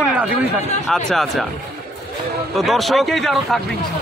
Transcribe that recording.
আচ্ছা আচ্ছা, তো দর্শক আরো থাকবে।